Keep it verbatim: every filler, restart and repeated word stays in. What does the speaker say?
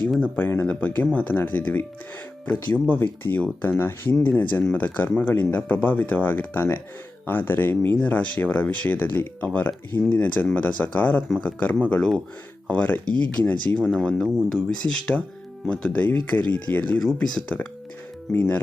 ಜೀವನ ಪಯಣದ ಬಗ್ಗೆ ಮಾತನಾಡ್ತಿದ್ವಿ. ಪ್ರತಿಯೊಬ್ಬ ವ್ಯಕ್ತಿಯು ತನ್ನ ಹಿಂದಿನ ಜನ್ಮದ ಕರ್ಮಗಳಿಂದ ಪ್ರಭಾವಿತವಾಗಿರ್ತಾನೆ. ಆದರೆ ಮೀನರಾಶಿಯವರ ವಿಷಯದಲ್ಲಿ ಅವರ ಹಿಂದಿನ ಜನ್ಮದ ಸಕಾರಾತ್ಮಕ ಕರ್ಮಗಳು ಅವರ ಈಗಿನ ಜೀವನವನ್ನು ಒಂದು ವಿಶಿಷ್ಟ ಮತ್ತು ದೈವಿಕ ರೀತಿಯಲ್ಲಿ ರೂಪಿಸುತ್ತವೆ. ಮೀನ.